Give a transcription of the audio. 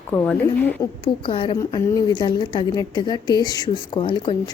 మనము ఉప్పు కారం అన్ని విధాలుగా తగినట్టుగా టేస్ట్ చూసుకోవాలి. కొంచెం.